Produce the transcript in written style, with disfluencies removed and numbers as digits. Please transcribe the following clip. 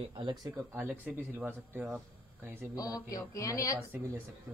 अलग से भी सिलवा सकते हो आप, कहीं से भी लाके, हमारे पास से भी ले सकते हो।